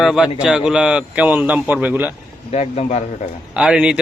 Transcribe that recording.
বাচ্চাগুলা কেমন দাম পড়বে এগুলা? এটা একদম 1200 টাকা। আর নিতে।